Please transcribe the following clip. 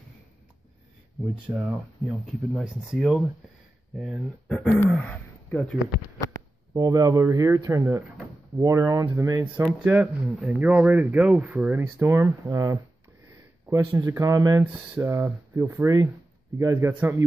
which, you know, keep it nice and sealed. And got your ball valve over here, turn the water on to the main sump jet, and you're all ready to go for any storm. Questions or comments, feel free. If you guys got something you